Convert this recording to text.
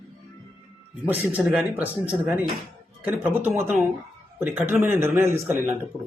విమర్శించను కానీ, ప్రశ్నించను కానీ ప్రభుత్వం మాత్రం కొన్ని కఠినమైన నిర్ణయాలు తీసుకోవాలి ఇలాంటప్పుడు.